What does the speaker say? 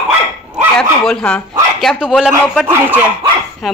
क्या तू बोल, हाँ क्या तू बोल, अब मैं ऊपर तू नीचे है। हाँ।